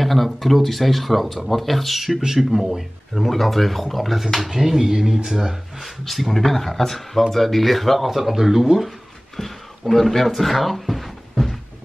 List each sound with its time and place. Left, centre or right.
0.0 s speech: centre
3.2 s speech: centre
5.8 s speech: centre
9.4 s speech: centre